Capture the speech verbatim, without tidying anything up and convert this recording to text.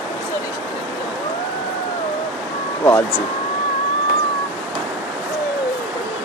So nicht Wahnsinn.